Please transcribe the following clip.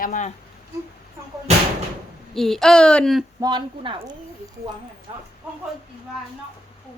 เอามา ของคน อีเอิญมอนกูน่ะอู้อีควงเนาะ ของคนกินหวานเนาะ